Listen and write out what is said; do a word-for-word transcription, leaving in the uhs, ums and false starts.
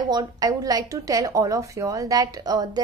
I want I would like to tell all of y'all that uh, there.